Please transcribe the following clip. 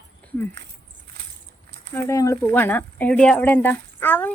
അവിടെ ഞങ്ങൾ പോവാണ്. എവിടെയാ? അവിടെ എന്താ?